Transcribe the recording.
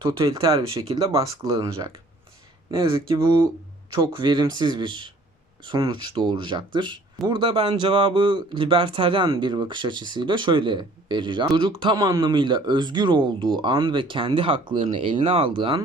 Totaliter bir şekilde baskılanacak. Ne yazık ki bu çok verimsiz bir sonuç doğuracaktır. Burada ben cevabı libertaryen bir bakış açısıyla şöyle vereceğim. Çocuk tam anlamıyla özgür olduğu an ve kendi haklarını eline aldığı an.